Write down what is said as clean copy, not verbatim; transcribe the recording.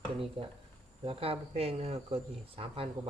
ตัวนี้ก็ราคาบ่แพงนะครับก็ที่3,000 กว่าบาท